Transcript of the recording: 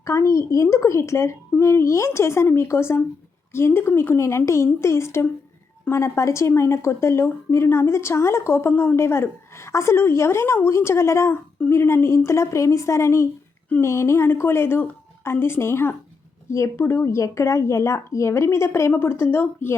కానీ ఎందుకు హిట్లర్, నేను ఏం చేశాను మీకోసం? ఎందుకు మీకు నేనంటే ఇంత ఇష్టం? మన పరిచయమైన కొత్తల్లో మీరు నా మీద చాలా కోపంగా ఉండేవారు. అసలు ఎవరైనా ఊహించగలరా మీరు నన్ను ఇంతలా ప్రేమిస్తారని? నేనే అనుకోలేదు అంది స్నేహ. ఎప్పుడు, ఎక్కడ, ఎలా, ఎవరి మీద ప్రేమ పుడుతుందో.